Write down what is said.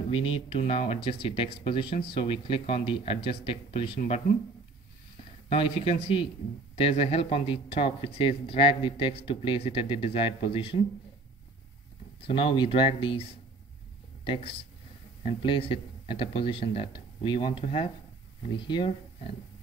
We need to now adjust the text position, so we click on the adjust text position button. Now if you can see, there's a help on the top which says drag the text to place it at the desired position. So now we drag these text and place it at a position that we want to have, maybe here and